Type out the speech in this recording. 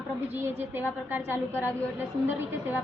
મહાપ્રભુજીએ જે સેવા પ્રકાર ચાલુ કરાવ્યો એટલે સુંદર રીતે સેવા.